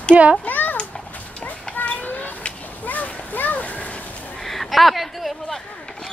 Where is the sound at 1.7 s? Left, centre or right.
Left.